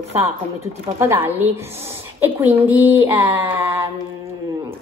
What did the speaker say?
Fa come tutti i pappagalli e quindi.